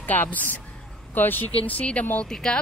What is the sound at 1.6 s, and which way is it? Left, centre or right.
Speech, left.